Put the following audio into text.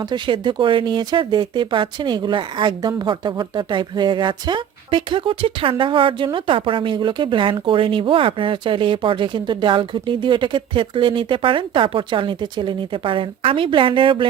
মতো সেদ্ধ করে নিয়েছি, আর দেখতেই পাচ্ছেন এগুলো একদম ভর্তা ভর্তা টাইপ হয়ে গেছে। অপেক্ষা করছি ঠান্ডা হওয়ার জন্য, তারপর আমি এগুলোকে ব্লেন্ড করে নিব। আপনারা চাইলে এই পর্যায়ে কিন্তু ডাল ঘুটনি দিয়ে এটাকে থেতলে নিতে পারেন, তারপর চালনিতে চেলে নিতে পারেন। আমি ব্লেন্ডারে ব্লেন্ড